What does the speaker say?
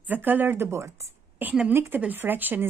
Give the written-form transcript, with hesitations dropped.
The colored part. إحنا بنكتب ال fraction.